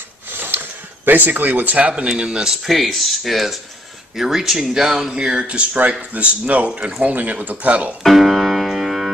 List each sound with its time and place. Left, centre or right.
0.3 s a sound: right
2.0 s speech: centre
8.0 s music: centre